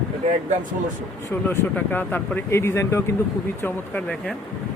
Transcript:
এটা একদম 1600। 1600 টাকা। তারপরে এই ডিজাইনটাও কিন্তু খুবই চমৎকার দেখেন।